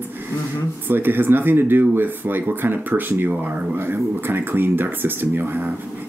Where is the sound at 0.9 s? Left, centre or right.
Right.